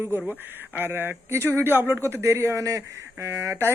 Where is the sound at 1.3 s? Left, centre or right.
Right.